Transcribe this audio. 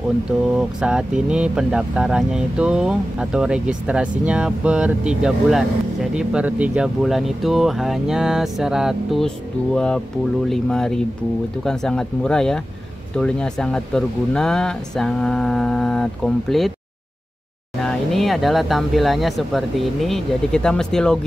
Untuk saat ini pendaftarannya itu atau registrasinya per 3 bulan. Jadi per 3 bulan itu hanya 125.000. Itu kan sangat murah ya. Toolnya sangat berguna, sangat komplit. Nah, ini adalah tampilannya seperti ini. Jadi kita mesti login.